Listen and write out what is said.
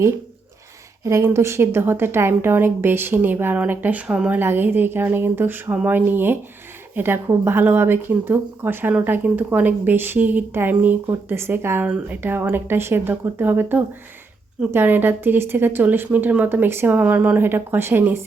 এটা কিন্তু সিদ্ধ হতে টাইমটা অনেক বেশি নেবে আর অনেকটা সময় লাগে, যেই কারণে কিন্তু সময় নিয়ে এটা খুব ভালোভাবে কিন্তু কষানোটা কিন্তু অনেক বেশি টাইম নিয়ে করতেছে, কারণ এটা অনেকটা সেদ্ধ করতে হবে তো। কারণ এটা 30 থেকে 40 মিনিটের মতো ম্যাক্সিমাম আমার মনে হয় এটা কষাই নিয়েছে।